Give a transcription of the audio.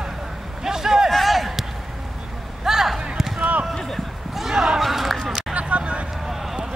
Jeszcze!